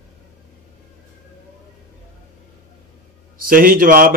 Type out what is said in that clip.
सही जवाब।